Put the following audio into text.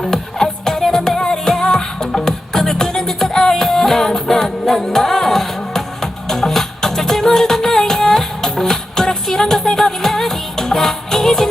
아직 아련한 메아리야. 꿈을 꾸는 듯한 아리아. 나나나나. 어쩔 줄 모르던 나야. 불확실한 것에 겁이 나니까 이제.